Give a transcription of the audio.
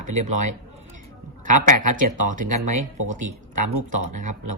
ไปเรียบร้อย ขา 8 ขา 7 ต่อถึงกันไหมปกติตามรูปต่อนะครับเรา